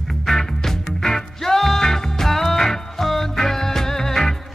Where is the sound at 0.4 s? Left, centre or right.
Centre.